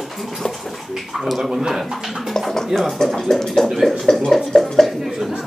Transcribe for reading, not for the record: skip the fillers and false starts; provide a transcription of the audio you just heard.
Oh, that one there. Yeah, I thought you deliberately didn't do it because of the blocks.